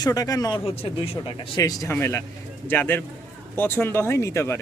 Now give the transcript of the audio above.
100 টাকা, নর হচ্ছে 200 টাকা। শেষ ঝামেলা, যাদের পছন্দ হয় নিতে পারে।